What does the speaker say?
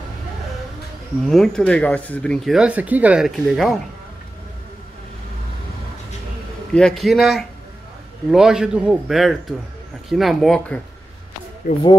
Muito legal esses brinquedos. Olha isso aqui, galera, que legal. E aqui na loja do Roberto, aqui na Mooca. Eu vou.